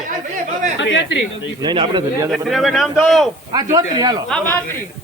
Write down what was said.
આ 33. નહીં, આપણે હવે નામ દો. આ 34, હાલો. આ 35.